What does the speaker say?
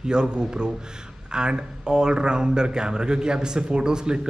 Your GoPro and all rounder camera, क्योंकि आप इससे फ़ोटोज़ क्लिक।